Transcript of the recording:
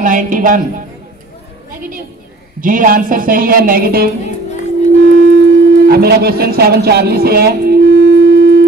91। Negative. जी, answer सही है, negative. अब मेरा क्वेश्चन 7 चार्ली से है।